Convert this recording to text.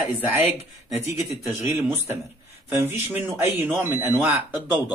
ازعاج نتيجة التشغيل المستمر، فمفيش منه اي نوع من أنواع الضوضاء.